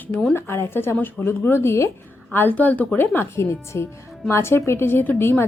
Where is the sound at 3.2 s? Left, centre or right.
Left.